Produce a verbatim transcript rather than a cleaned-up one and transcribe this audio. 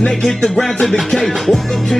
Neck hit the ground to the K. Walk up to